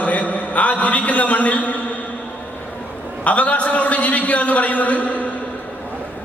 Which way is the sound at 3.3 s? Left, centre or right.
Left.